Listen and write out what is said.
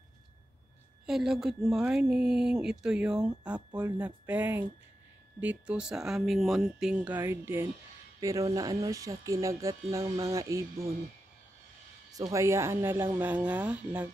Hello, good morning. Ito yung apple na pink dito sa aming munting garden. Pero naano siya, kinagat ng mga ibon. So hayaan na lang mga.